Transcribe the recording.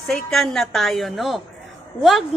Second na tayo, no? Huwag.